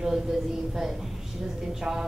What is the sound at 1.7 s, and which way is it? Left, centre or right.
Speech, centre.